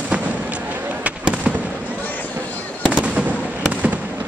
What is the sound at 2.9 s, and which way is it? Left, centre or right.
Fireworks, right.